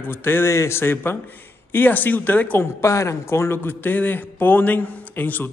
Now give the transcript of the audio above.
Que ustedes sepan y así ustedes comparan con lo que ustedes ponen en su.